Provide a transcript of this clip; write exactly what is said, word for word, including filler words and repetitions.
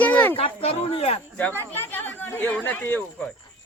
કાપ કરું ને યાર. એવું નથી, એવું કોઈ.